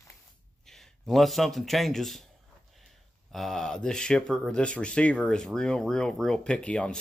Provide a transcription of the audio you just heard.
Unless something changes, this shipper or this receiver is real, real, real picky on